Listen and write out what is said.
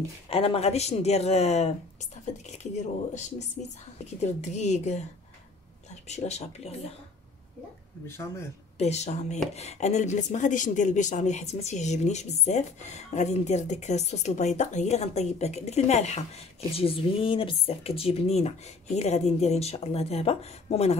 أنا ما غاديش ندير مصطفى ديك اللي كيديروا اش سميتها، كيديروا الدقيق، لا ماشي la chapelure، لا البيشاميل. بيشاميل. أنا البنات ما غاديش ندير البيشاميل حيت ما تيعجبنيش بزاف. غادي ندير ديك الصوص البيضاء هي اللي غنطيب بها، ديك المالحه كتجي زوينة بزاف، كتجي بنينه، هي اللي غادي ندير ان شاء الله دابا. المهم أنا.